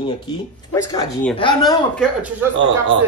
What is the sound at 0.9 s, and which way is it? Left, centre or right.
Speech, centre.